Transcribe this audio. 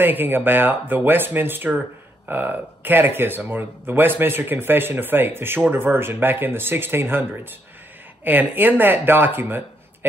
Thinking about the Westminster Catechism, or the Westminster Confession of Faith, the shorter version back in the 1600s. And in that document,